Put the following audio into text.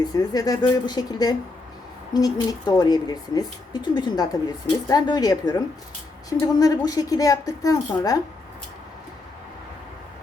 Ya da böyle bu şekilde minik minik doğrayabilirsiniz. Bütün bütün de atabilirsiniz. Ben böyle yapıyorum. Şimdi bunları bu şekilde yaptıktan sonra.